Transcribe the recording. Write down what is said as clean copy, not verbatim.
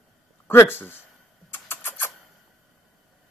Grixis.